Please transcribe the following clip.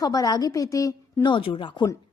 সবার আগে পেতে নজর রাখুন।